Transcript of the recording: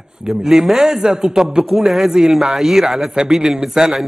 جميل. لماذا تطبقون هذه المعايير على سبيل المثال؟